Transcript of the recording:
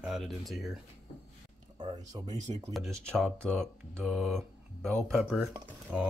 Add it into here. All right, so basically I just chopped up the bell pepper.